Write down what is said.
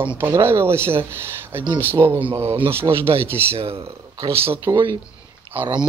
Вам понравилось. Одним словом, наслаждайтесь красотой, ароматом.